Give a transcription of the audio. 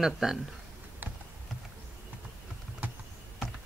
Jonathan.